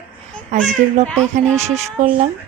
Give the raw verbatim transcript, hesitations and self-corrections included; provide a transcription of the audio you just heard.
আজকের ব্লগটা এখানেই শেষ করলাম।